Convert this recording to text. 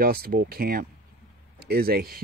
Adjustable cant is a